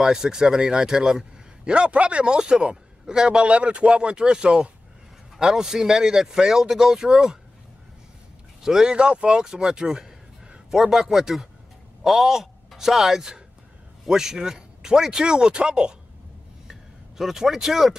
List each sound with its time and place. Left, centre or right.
0.0 s a man's voice: centre
8.6 s a man's voice: centre
17.2 s a man's voice: centre